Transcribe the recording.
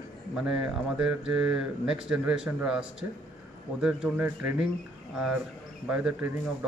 মানে আমাদের যে নেক্সট জেনারেশনরা আসছে, ওদের জন্য training R by the training of.